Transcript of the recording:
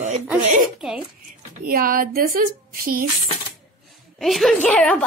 Okay. Yeah, this is peace. We don't care about.